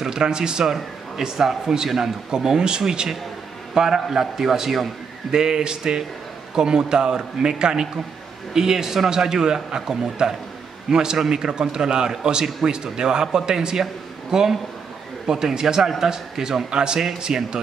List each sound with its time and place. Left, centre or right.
0.0 s a man's voice: right
1.1 s a man's voice: centre
5.3 s a man's voice: right